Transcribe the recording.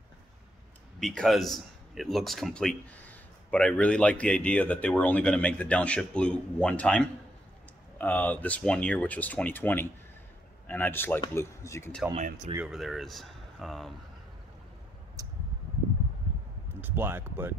because it looks complete. But I really like the idea that they were only going to make the downshift blue one time, this one year, which was 2020. And I just like blue. As you can tell, my M3 over there is it's black, but